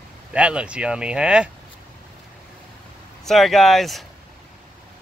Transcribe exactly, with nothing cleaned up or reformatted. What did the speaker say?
That looks yummy, huh? Sorry, guys.